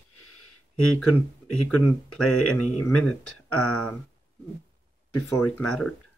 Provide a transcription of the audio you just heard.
He couldn't play any minute before it mattered.